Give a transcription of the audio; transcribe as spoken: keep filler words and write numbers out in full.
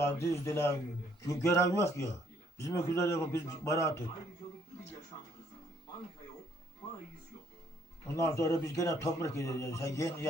Dizdiler. Gören yok ya. Bizim öküzler yok, biz baratı. Ondan sonra biz gene toprak gideceğiz. Sen yeni.